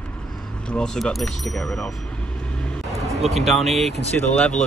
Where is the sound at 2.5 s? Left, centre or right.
Centre.